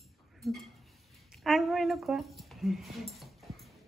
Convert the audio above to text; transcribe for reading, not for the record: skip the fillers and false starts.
Anguinukua.